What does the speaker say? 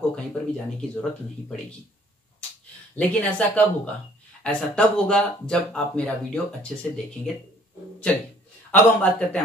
कहीं पर भी जाने की जरूरत नहीं पड़ेगी। लेकिन ऐसा कब होगा? ऐसा तब होगा जब आप मेरा वीडियो अच्छे से देखेंगे। चलिए अब हम बात करते हैं।